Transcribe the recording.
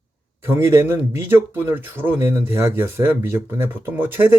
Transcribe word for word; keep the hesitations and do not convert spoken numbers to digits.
경희대는 미적분을 주로 내는 대학이었어요. 미적분에 보통 뭐 최대